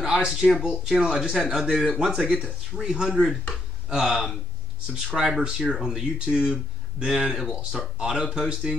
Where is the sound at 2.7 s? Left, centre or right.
Centre.